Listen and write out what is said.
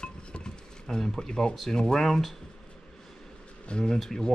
And then put your bolts in all round. And remember to put your